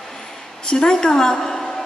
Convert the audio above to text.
主題歌は。